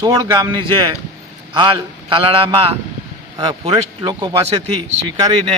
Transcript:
16 ગામની જે હાલ તાલાળામાં ફોરેસ્ટ લોકો પાસેથી સ્વીકારીને.